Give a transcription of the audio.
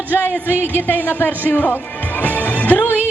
Саджає своїх дітей на перший урок. Другий.